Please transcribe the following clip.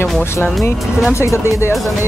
Nyomós lenni. Nem segít a DDR zenéje.